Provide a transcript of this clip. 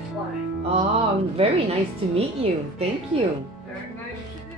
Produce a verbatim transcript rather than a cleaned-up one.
Oh, very nice to meet you. Thank you. Very nice.